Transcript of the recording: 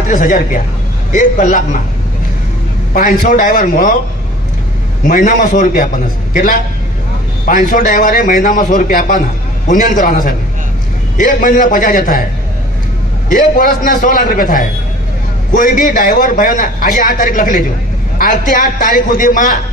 35,000 રૂપિયા એક કલાકમાં. 500 ડ્રાઈવર મળો, મહિનામાં 100 રૂપિયા આપવાના છે. કેટલા? 500 ડ્રાઈવરે મહિનામાં 100 રૂપિયા આપવાના, યુનિયન કરવાના સાહેબ. એક મહિનાના 50,000 થાય, એક વર્ષના 100 લાખ રૂપિયા થાય. કોઈ બી ડ્રાઈવર ભાઈઓને આજે 8 તારીખ લખી લેજો, આજથી 8 તારીખ સુધીમાં.